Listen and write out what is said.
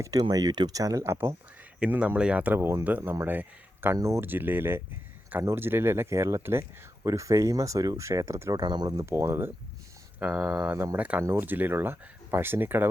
To my YouTube channel. അപ്പോൾ ഇന്ന് നമ്മൾ യാത്ര പോകുന്നത് നമ്മുടെ കണ്ണൂർ ജില്ലയിലല്ല കേരളത്തിലെ ഒരു ഫേമസ് ഒരു ക്ഷേത്രത്തിലോട്ടാണ് നമ്മളിന്ന് പോകുന്നത്. നമ്മുടെ കണ്ണൂർ ജില്ലയിലുള്ള പറശ്ശിനിക്കടവ്.